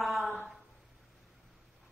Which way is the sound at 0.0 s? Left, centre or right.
Centre.